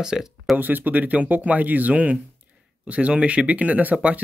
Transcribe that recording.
Certo. Para vocês poderem ter um pouco mais de zoom, vocês vão mexer bem aqui nessa parte.